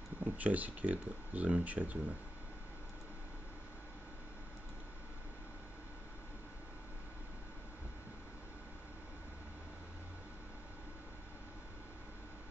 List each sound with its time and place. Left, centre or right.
0.2 s speech: right